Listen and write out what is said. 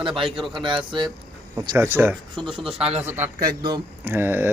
বাইকের ওখানে আছে। আচ্ছা আচ্ছা, সুন্দর সুন্দর শাক আছে টাটকা একদম। হ্যাঁ।